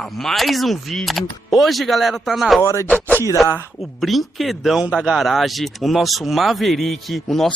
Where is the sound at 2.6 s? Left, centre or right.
Left.